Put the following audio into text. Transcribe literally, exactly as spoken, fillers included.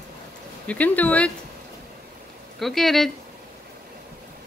You can do it. Go get it.